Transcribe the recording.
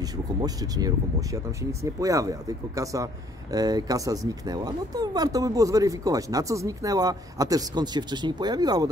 Ruchomości czy nieruchomości, a tam się nic nie pojawia, tylko kasa zniknęła. No to warto by było zweryfikować, na co zniknęła, a też skąd się wcześniej pojawiła, bo